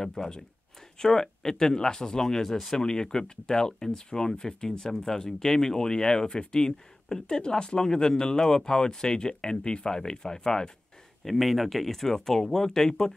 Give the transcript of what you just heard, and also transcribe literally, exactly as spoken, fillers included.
Web browsing. Sure, it didn't last as long as a similarly equipped Dell Inspiron fifteen seven thousand Gaming or the Aero fifteen, but it did last longer than the lower powered Sager N P five eight five five. It may not get you through a full workday, but